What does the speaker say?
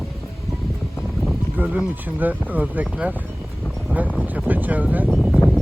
Gölün içinde ördekler ve çepeçevre.